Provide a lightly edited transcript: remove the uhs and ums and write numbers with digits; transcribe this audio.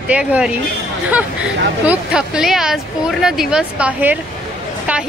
ते घरी खूप थकले आज, पूर्ण दिवस बाहेर काही.